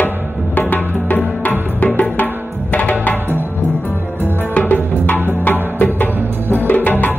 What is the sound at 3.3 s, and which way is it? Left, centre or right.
Music, right.